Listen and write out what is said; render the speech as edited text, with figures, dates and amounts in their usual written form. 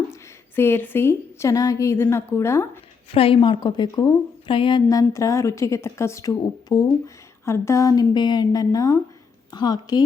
ಸೇರಿಸಿ ಚೆನ್ನಾಗಿ ಇದನ್ನು ಕೂಡ ಫ್ರೈ ಮಾಡ್ಕೋಬೇಕು. ಫ್ರೈ ಆದ ನಂತರ ರುಚಿಗೆ ತಕ್ಕಷ್ಟು ಉಪ್ಪು, ಅರ್ಧ ನಿಂಬೆಹಣ್ಣನ್ನು ಹಾಕಿ.